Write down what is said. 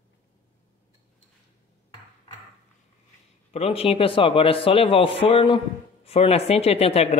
Prontinho, pessoal. Agora é só levar ao forno. Forno a 180 graus.